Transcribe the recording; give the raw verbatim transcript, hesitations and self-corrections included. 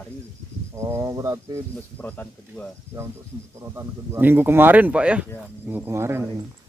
Oh, berarti Untuk semprotan kedua. Ya, untuk semprotan kedua. Minggu kemarin, Pak ya? Ya, Minggu kemarin.